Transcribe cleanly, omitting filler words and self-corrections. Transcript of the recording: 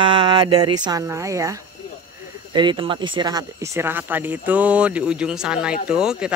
Dari sana ya, dari tempat istirahat tadi itu di ujung sana itu kita.